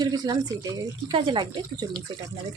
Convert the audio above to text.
রেখেছিলাম, সেটাই কী কাজে লাগবে, তো চলুন সেটা আপনাদের।